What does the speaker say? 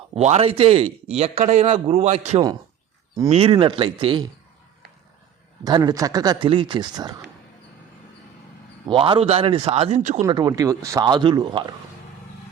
వారైతే ఎక్కడైనా గురువాక్యం మీరినట్లయితే దానిని చక్కగా తెలియచేస్తారు. వారు దానిని సాధించుకున్నటువంటి సాధులు వారు.